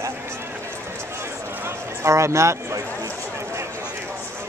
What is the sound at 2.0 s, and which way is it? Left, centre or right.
Speech, right.